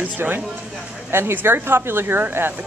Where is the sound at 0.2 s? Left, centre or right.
Right.